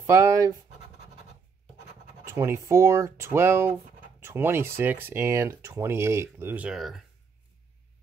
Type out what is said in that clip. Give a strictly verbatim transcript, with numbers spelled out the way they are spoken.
five, twenty-four, twelve, twenty-six, and twenty-eight. Loser.